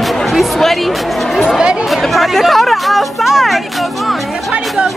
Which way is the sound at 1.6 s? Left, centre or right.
Right.